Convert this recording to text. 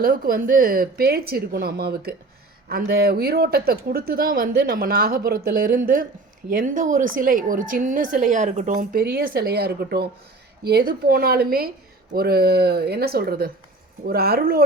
அளவுக்கு வந்து பேச்சு இருக்கணும் அம்மாவுக்கு. அந்த உயிரோட்டத்தை கொடுத்து தான் வந்து நம்ம நாகபுரத்துலேருந்து எந்த ஒரு சிலை, ஒரு சின்ன சிலையாக இருக்கட்டும், பெரிய சிலையாக இருக்கட்டும், எது போனாலுமே ஒரு என்ன சொல்கிறது, ஒரு அருளோட.